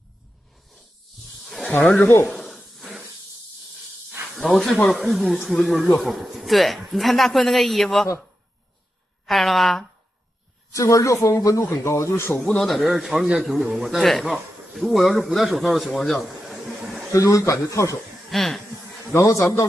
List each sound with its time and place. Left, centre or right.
1.2 s snake: centre
1.7 s speech: centre
2.2 s a sound: centre
4.3 s speech: centre
9.2 s speech: centre
10.7 s speech: left
12.4 s speech: centre
15.9 s a sound: centre
17.1 s speech: left
18.3 s speech: centre
19.1 s speech: left